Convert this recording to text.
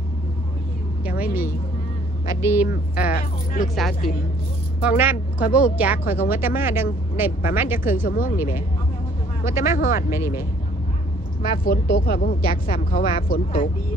ยังไม่มี สวัสดีลูกสาวติ๋ม ห้องน้ำข่อยบ่ฮู้จัก ข่อยก็หัวแต่มาดังได้ประมาณจักครึ่งชั่วโมงนี่แหม หัวแต่มาฮอดแหมนี่แหม ว่าฝนตก ข่อยบ่ฮู้จักซ้ำ เขาว่าฝนตก